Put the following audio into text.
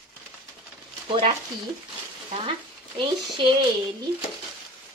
Por aqui, tá? Encher ele.